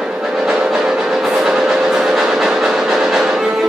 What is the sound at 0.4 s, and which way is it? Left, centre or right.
Music, centre.